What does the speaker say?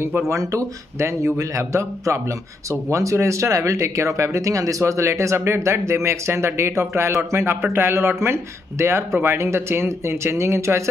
For 1, 2, then you will have the problem. So once you register, I will take care of everything. And this was the latest update that they may extend the date of trial allotment. After trial allotment, they are providing the change in changing in choices.